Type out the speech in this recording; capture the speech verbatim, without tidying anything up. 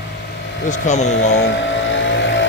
It's coming along.